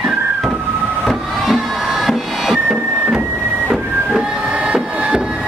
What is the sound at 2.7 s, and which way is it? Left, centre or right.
Music, centre.